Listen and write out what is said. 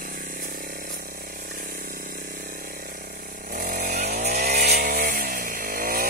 (no speech)